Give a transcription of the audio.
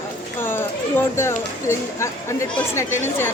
Throughout the 100% attendance.